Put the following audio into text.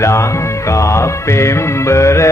Lanka පෙම්බර.